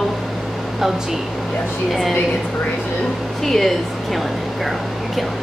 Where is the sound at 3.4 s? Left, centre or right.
Centre.